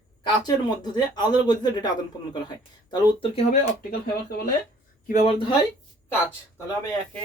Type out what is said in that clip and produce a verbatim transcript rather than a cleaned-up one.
কাচের মধ্য দিয়ে আলোর গতিতে ডেটা আদান প্রদান করা হয়। তাহলে উত্তর কি হবে? অপটিক্যাল ফাইবার কেবলে কি ব্যবহৃত হয়? কাচ। তাহলে হবে একে।